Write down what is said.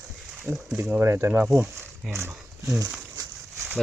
ดึงเอาไปเลยตอนว่าพุ่ม แม่นบ่